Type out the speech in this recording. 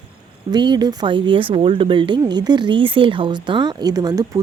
வீடு 5 years old building. இது resale house தான். இது வந்து.